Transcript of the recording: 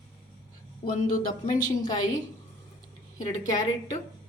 ಒಂದು ದಪ್ಪ ಮೆಣಸಿನ್ಕಾಯಿ, 2 ಕ್ಯಾರೆಟು.